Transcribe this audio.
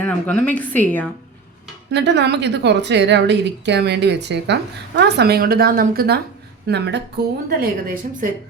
നമുക്കൊന്ന് മിക്സ് ചെയ്യാം. എന്നിട്ട് നമുക്കിത് കുറച്ച് നേരം അവിടെ ഇരിക്കാൻ വേണ്ടി വെച്ചേക്കാം. ആ സമയം കൊണ്ട് നമുക്കിതാ നമ്മുടെ കൂന്തൽ ഏകദേശം സെറ്റ്.